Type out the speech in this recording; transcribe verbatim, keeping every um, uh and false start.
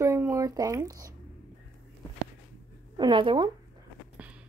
Three more things. Another one.